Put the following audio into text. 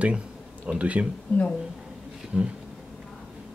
Thing onto him? No.